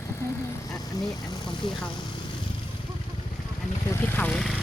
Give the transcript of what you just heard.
อ่ะอันนี้ของพี่เขา อันนี้คือพริกเผา